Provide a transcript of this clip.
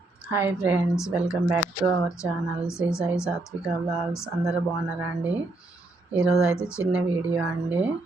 Hi friends, welcome back to our channel Shri Sai Satvika vlogs. అందరూ బాగున్నారా అండి? ఈరోజు అయితే చిన్న వీడియో అండి.